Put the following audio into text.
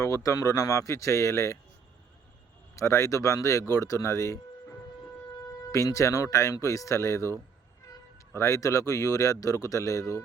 ప్రభుత్వం రుణమాఫీ చేయలే, రైతు బంధు ఎగ్గొడుతున్నది, పింఛను టైంకు ఇస్తలేదు, రైతులకు యూరియా దొరుకుతలేదు.